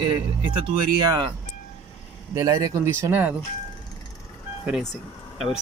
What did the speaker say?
Esta tubería del aire acondicionado. Espérense, a ver.